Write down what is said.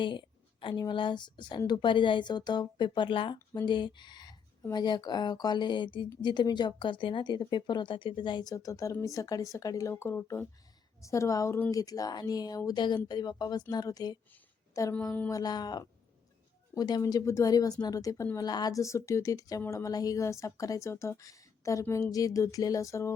आणि मला दुपारी जायचं होतं पेपरला, म्हणजे माझ्या कॉलेज जिथं मी जॉब करते ना तिथं पेपर होता, तिथं जायचं होतं. तर मी सकाळी सकाळी लवकर उठून सर्व आवरून घेतलं आणि उद्या गणपती बाप्पा बसणार होते. तर मग मला उद्या म्हणजे बुधवारी बसणार होते, पण मला आजच सुट्टी होती, त्याच्यामुळं मला हे घर साफ करायचं होतं. तर मग जे धुतलेलं सर्व.